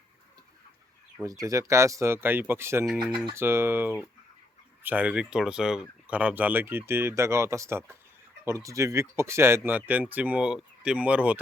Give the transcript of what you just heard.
म्हणजे त्याच्यात काय असतं, काही पक्ष्यांचं शारीरिक थोडंसं खराब झालं की ते दगावत असतात, परंतु जे वीक पक्षी आहेत ना, त्यांचे ते मर होत.